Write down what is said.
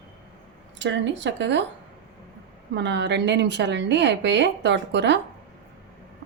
చూడండి, చక్కగా మన 2 నిమిషాలండి అయిపోయే తోటకూర.